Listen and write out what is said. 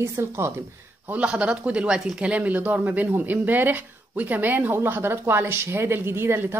القادم. هقول لحضراتكم دلوقتي الكلام اللي دار ما بينهم امبارح، وكمان هقول لحضراتكم على الشهادة الجديدة اللي تم.